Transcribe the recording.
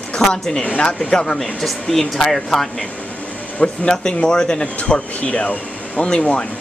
Continent, not the government, just the entire continent. With nothing more than a torpedo. Only one.